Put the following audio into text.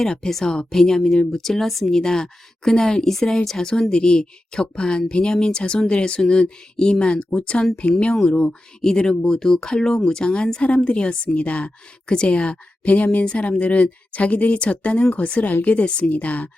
앞에서 베냐민을 무찔렀습니다. 그날 이스라엘 자손들이 격파한 베냐민 자손들의 수는 25,100명으로 이들은 모두 칼로 무장한 사람들이었습니다. 그제야 베냐민 사람들은 자기들이 졌다는 것을 알게 됐습니다.